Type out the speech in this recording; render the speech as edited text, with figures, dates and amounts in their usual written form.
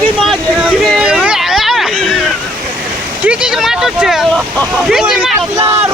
কি কি মাছ হচ্ছে? কি কি মাছ?